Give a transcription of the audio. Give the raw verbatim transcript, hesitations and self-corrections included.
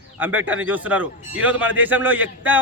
అంబేద్కర్ని చూస్తున్నారు. ఈరోజు మన దేశంలో ఎంత.